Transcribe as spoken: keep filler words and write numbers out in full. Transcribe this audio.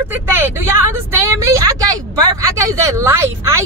That. Do y'all understand me? I gave birth. I gave that life. I